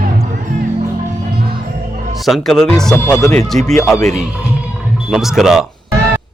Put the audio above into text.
ಸಂಕಲನೆ ಸಂಪಾದನೆ GB Haveri. ನಮಸ್ಕಾರ.